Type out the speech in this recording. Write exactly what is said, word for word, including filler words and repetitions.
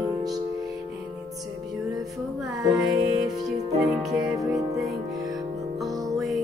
And it's a beautiful life. You think everything will always.